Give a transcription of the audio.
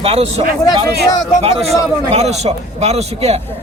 1200, 1200, 1200, 1200, 1200 কে?